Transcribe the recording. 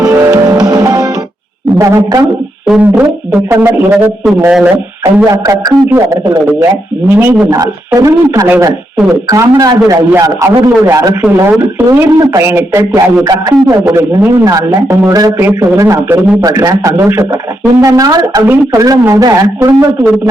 வணக்கம். இன்று டிசம்பர் 23 ஐயா கக்கன்ஜி அவர்களுடைய நினைவு நாள். பெரும் தலைவர் திரு காமராஜர் ஐயா அவர்களுடைய அரசியலோடு சேர்ந்து பயணித்த தியாகி கக்கன்ஜி அவர்களுடைய நினைவு நாள்ல உங்களோட பேசுவதில் நான் பெருமைப்படுறேன், சந்தோஷப்படுறேன். இந்த நாள் அப்படின்னு சொல்லும் போத குடும்பத்து உறுப்பினர்.